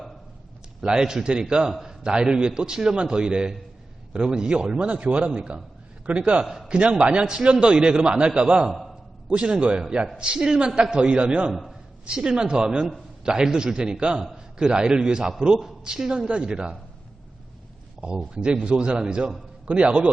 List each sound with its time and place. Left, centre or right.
0.8 s a man's voice: centre
9.3 s a man's voice: right
11.5 s a man's voice: centre
12.0 s a man's voice: centre
18.0 s a man's voice: centre